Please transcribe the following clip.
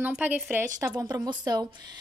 Não paguei frete, tava uma promoção.